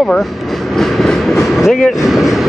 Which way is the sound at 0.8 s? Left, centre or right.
Centre.